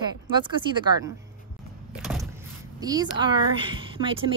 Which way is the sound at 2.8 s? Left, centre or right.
Centre.